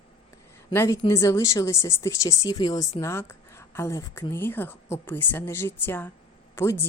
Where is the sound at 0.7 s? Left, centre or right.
Centre.